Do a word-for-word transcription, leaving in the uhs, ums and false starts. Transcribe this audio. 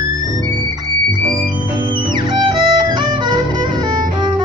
(no speech)